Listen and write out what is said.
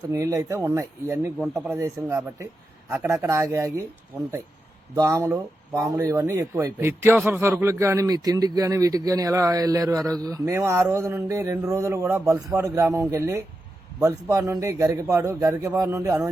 నీళ్ళు అయితే ఉన్నాయి. ఇవన్నీ గుంట ప్రదేశం కాబట్టి అక్కడక్కడ ఆగి ఆగి ఉంటాయి. దోమలు పాములు ఇవన్నీ ఎక్కువైపోయాయి. నిత్యావసర సరుకులకు కానీ మీ తిండికి కానీ వీటికి కానీ ఎలా వెళ్ళారు ఆ రోజు? మేము ఆ రోజు నుండి 2 రోజులు కూడా బలుసుపాడు గ్రామంకి వెళ్ళి, బలుసుపాడు నుండి గరికపాడు, గరికపాడు నుండి.